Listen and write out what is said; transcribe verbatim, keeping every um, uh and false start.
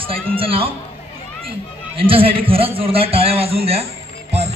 ताई, तुमचं नाव? यांच्यासाठी खरंच जोरदार टाळ्या वाजवून द्या. पर.